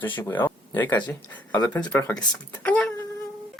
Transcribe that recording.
주시고요. 여기까지. 나도 편집하러 가겠습니다. 안녕!